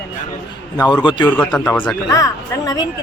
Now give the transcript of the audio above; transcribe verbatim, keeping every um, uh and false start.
ಅವ್ರಿಗೆ ಗೊತ್ತು, ಇವ್ರಿಗೆ ಗೊತ್ತಂತ ಅವಾಜ್ ಹಾಕಿದ್ರ? ಹಾ, ನಂಗೆ ನವೀನ್.